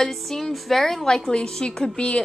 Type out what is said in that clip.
But it seems very likely she could be